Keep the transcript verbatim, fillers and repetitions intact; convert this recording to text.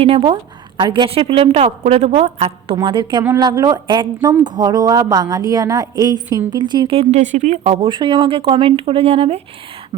নেব আর গ্যাসের ফ্লেমটা অফ করে দেবো। আর তোমাদের কেমন লাগলো একদম ঘরোয়া বাঙালিয়ানা এই simple chicken recipe, অবশ্যই আমাকে কমেন্ট করে জানাবে।